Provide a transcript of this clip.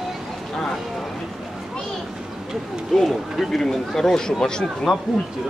Дома выберем хорошую машинку на пульте.